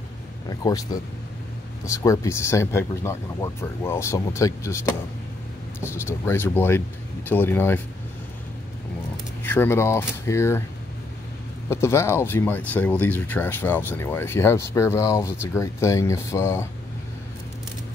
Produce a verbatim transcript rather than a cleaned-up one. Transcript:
And of course, the, the square piece of sandpaper is not gonna work very well, so I'm gonna take just a, it's just a razor blade utility knife. I'm gonna trim it off here. But the valves, you might say, well, these are trash valves anyway. If you have spare valves, it's a great thing. If, uh,